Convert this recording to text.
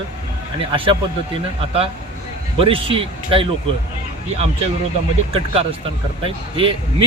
आणि अशा पद्धतीनं आता बरीचशी काही लोक ही आमच्या विरोधामध्ये कटकारस्थान करतायत. हे मी.